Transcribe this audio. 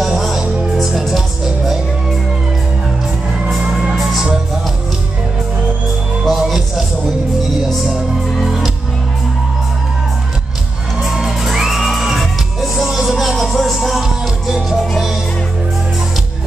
That high. It's fantastic, right? Swear to God. Well, at least that's what Wikipedia said. This song is about the first time I ever did cocaine.